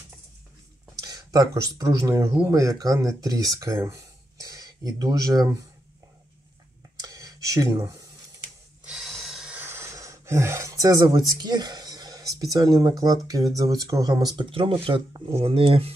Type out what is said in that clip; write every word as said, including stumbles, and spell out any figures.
Також з пружної гуми, яка не тріскає. І дуже щільно. Це заводські спеціальні накладки від заводського гамма-спектрометра. Вони